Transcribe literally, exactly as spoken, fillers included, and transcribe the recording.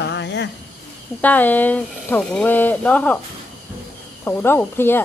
Ta thổ của đó họ thổ đó của kia.